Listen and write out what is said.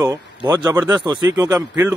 बहुत जबरदस्त होसी, क्योंकि हम फील्ड।